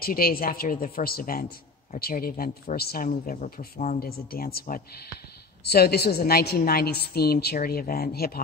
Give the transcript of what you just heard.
2 days after the first event, our charity event, the first time we've ever performed as a dance squad. So this was a 1990s themed charity event, hip hop.